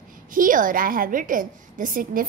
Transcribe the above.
Here I have written the significance.